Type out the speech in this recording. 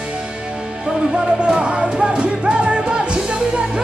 From the bottom of our hearts, thank you very much.